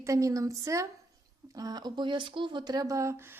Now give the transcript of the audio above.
Вітаміном С обов'язково треба.